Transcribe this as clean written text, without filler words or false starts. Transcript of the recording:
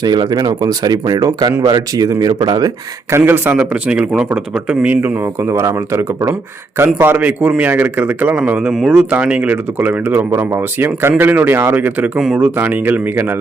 எல்லாத்தையுமே நமக்கு வந்து சரி பண்ணிடும். கண் வறட்சி எதுவும் ஏற்படாது. கண்கள் சார்ந்த பிரச்சனைகள் குணப்படுத்தப்பட்டு மீண்டும் நமக்கு வந்து வராமல் தடுக்கப்படும். கண் பார்வை கூர்மையாக இருக்கிறதுக்கெல்லாம் நம்ம வந்து முழு தானியங்கள் எடுத்துக்கொள்ள வேண்டியது ரொம்ப ரொம்ப அவசியம். கண்களினுடைய ஆரோக்கியத்திற்கும் முழு தானியங்கள் மிக நல்ல.